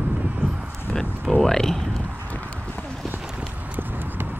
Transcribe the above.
Good boy.